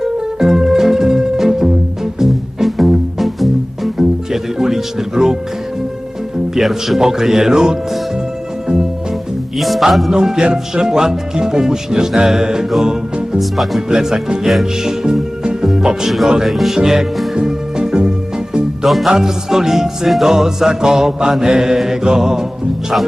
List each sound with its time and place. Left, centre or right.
0.0 s music: centre
3.9 s music: centre
6.6 s speech: centre
8.6 s music: centre
9.6 s speech: centre
10.1 s speech: centre
13.4 s speech: centre
13.9 s speech: centre
14.5 s music: centre
16.0 s speech: centre
16.7 s speech: centre
17.3 s music: centre
18.8 s music: centre
19.1 s speech: centre